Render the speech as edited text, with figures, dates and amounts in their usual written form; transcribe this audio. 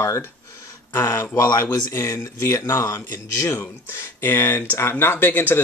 While I was in Vietnam in June. And I'm not big into the